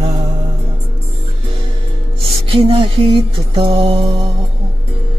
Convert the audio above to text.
好きな人と。